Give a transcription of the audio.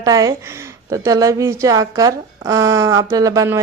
आहे, तर त्याला व्हीचे आकार आपल्याला बनवायचे.